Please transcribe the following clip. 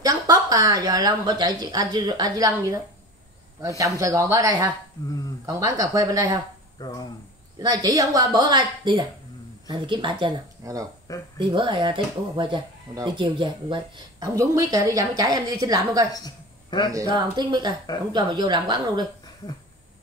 Trắng tóc à, giờ long bỏ chạy a Di Lăng gì đó. Rồi chồng Sài Gòn ở đây hả? Ừ. Còn bán cà phê bên đây hả? Còn. Nay chỉ ông qua bữa ai đi nè. Ừ. Đi kiếm bà trên nè. Ở đâu? Đi bữa ai thấy uống cà phê chưa? Đi chiều về mình quay. Ông Dũng biết rồi, đi vào mới trả em đi xin làm luôn coi. Cho ông Tiến biết rồi, ông cho mày vô làm quán luôn đi.